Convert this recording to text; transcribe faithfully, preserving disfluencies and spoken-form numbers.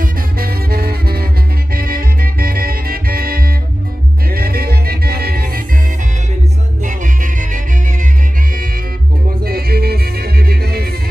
El amigo Amenizando. Comparsa Los Chivos están invitados.